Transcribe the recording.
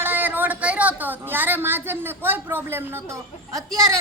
Road કર્યો હતો ત્યારે મહાજનને કોઈ પ્રોબ્લેમ નહોતો. અત્યારે.